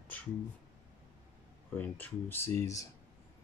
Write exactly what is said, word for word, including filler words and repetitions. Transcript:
two point two says.